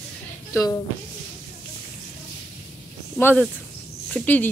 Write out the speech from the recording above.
तो माजरत, छुट्टी दी।